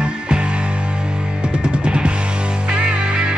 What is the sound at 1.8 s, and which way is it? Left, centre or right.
Music, right.